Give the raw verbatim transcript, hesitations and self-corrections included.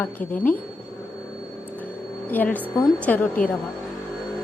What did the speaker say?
ಹಾಕಿದ್ದೀನಿ. ಎರಡು ಸ್ಪೂನ್ ಚರೋಟಿ ರವೆ.